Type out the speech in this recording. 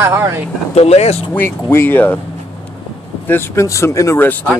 The last week there's been some interesting